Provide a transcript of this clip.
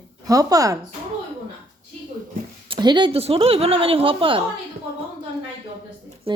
Hopper. ছোট হইব না, ঠিক হইব। সেটাই তো, ছোট হইব না মানে হপার। অহনই তো করবো, অহন তো আর নাই তোর কাছে।